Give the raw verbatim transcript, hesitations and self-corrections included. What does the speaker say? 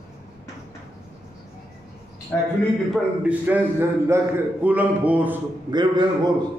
Actually, depend distance, like Coulomb force, gravitational force.